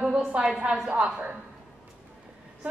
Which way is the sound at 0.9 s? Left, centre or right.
Right.